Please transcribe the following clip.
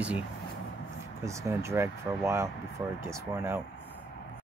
Easy, because it's going to drag for a while before it gets worn out.